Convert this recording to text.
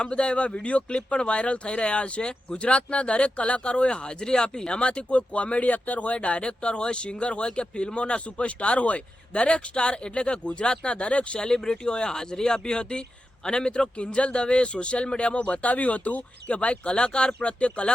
બધા એવા video clip પણ વાયરલ થઈ રહ્યા છે. ગુજરાતના દરેક કલાકારોએ હાજરી આપી. એમાંથી કોઈ કોમેડી એક્ટર હોય, ડાયરેક્ટર હોય, સિંગર હોય કે ફિલ્મોના સુપરસ્ટાર હોય, દરેક સ્ટાર એટલે કે ગુજરાતના દરેક સેલિબ્રિટીઓએ હાજરી આપી હતી. અને મિત્રો, કિંજલ દવેએ સોશિયલ મીડિયામાં બતાવ્યું હતું કે ભાઈ, કલાકાર પ્રત્યે કલા.